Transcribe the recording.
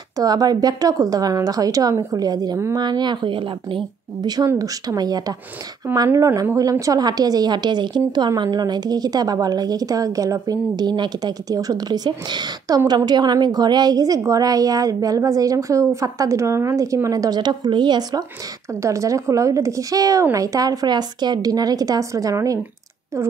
তো আবার ব্যাগটাও খুলতে পারে না, দেখো এটাও আমি খুলিয়া দিলাম, মানে আর হইয়া লাভ নেই, ভীষণ দুষ্টা মাইয়াটা, মানলো না। আমি কইলাম চল হাঁটিয়া যাই হাঁটিয়া যাই, কিন্তু আর মানলো না। এদিকে কিতা বাবার লাগে কিতা গ্যালোপিন ডি না কিতা কিতি ওষুধ লইছে। তো মোটামুটি এখন আমি ঘরে আই গেছি, ঘরে আইয়া বেল বাজাইলাম, কেউ পাত্তা দিল না দেখি, মানে দরজাটা খুলেই আসলো, দরজাটা খোলা হইলো দেখি কেউ নাই। তারপরে আজকে ডিনারে কিতা আসলো জানো নি?